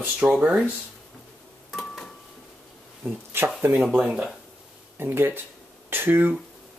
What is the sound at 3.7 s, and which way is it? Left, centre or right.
Speech, centre.